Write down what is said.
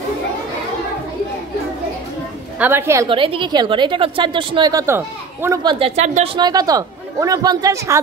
আবার খেয়াল করো, এদিকে খেয়াল করো, এটা কত? 4 10 9 কত? 49। 4 10 9 কত? 49।